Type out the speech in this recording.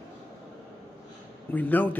We know